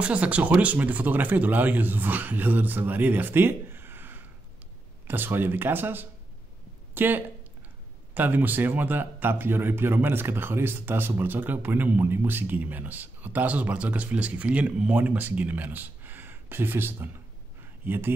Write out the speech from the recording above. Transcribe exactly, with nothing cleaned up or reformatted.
Σας θα ξεχωρίσουμε τη φωτογραφία του Λάου του Σαβαρίδη αυτή, τα σχόλια δικά σας και τα δημοσιεύματα, τα πληρω, οι πληρωμένες καταχωρήσεις του Τάσου Μπαρτζόκα που είναι μονίμως συγκινημένος. Ο Τάσος Μπαρτζόκας, φίλες και φίλοι, είναι μόνιμα συγκινημένος. Ψηφίστε τον. Γιατί